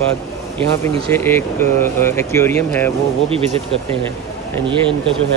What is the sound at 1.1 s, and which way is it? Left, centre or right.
Speech, centre.